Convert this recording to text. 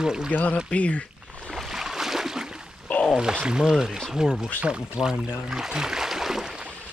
What we got up here. Oh, this mud is horrible. Something climbed out right there.